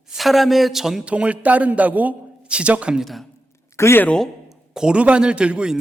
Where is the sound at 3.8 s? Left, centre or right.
Left.